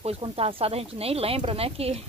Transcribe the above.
Depois quando tá assado a gente nem lembra, né, que